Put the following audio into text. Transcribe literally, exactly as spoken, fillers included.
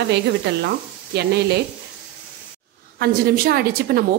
வேக விட்டுடலாம் எண்ணெயிலே. அஞ்சு நிமிஷம் ஆயிடுச்சு. இப்போ நம்ம